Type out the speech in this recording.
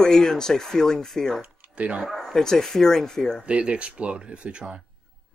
Asians say feeling fear? They don't. They'd say fearing fear. They explode if they try.